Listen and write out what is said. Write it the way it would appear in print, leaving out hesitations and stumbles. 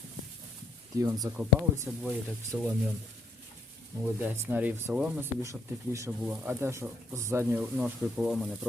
Ті он закопалися двоє так в соломі. Он молодець нарів соломи собі, щоб тепліше було, а те, що з задньою ножкою поломане,